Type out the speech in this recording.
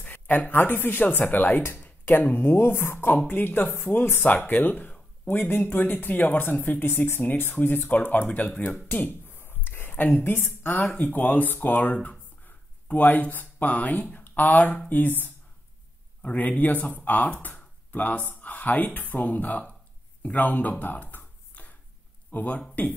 An artificial satellite can move complete the full circle within 23 hours and 56 minutes, which is called orbital period T. And this R equals called twice pi. R is radius of Earth plus height from the ground of the Earth over T.